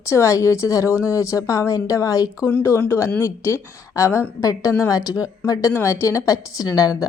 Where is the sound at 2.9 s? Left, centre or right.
Left.